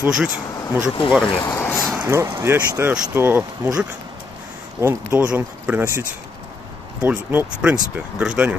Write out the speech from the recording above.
Служить мужику в армии. Но я считаю, что мужик, он должен приносить пользу. Ну, в принципе, гражданин.